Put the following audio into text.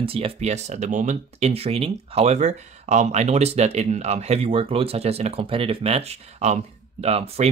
FPS at the moment in training. However, I noticed that in heavy workloads, such as in a competitive match, frame